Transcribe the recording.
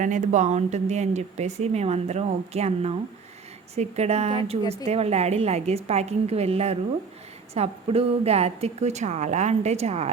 అనేది బాగుంటుంది అని చెప్పేసి మేమందరం ఓకే అన్నాం. సో ఇక్కడ చూస్తే వాళ్ళ డాడీ లగేజ్ ప్యాకింగ్కి వెళ్ళారు. సో అప్పుడు గార్తిక్ చాలా అంటే చాలా.